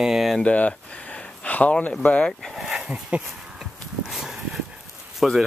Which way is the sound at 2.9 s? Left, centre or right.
Right.